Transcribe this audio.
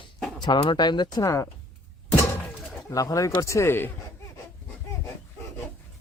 ছাড়ানোর টাইম যাচ্ছে না, লাফালাফি করছে।